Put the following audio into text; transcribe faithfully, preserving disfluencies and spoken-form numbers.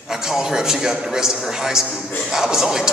I called her up. She got the rest of her high school girls. I was only